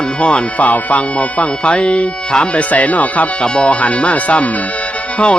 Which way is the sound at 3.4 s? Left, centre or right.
Left.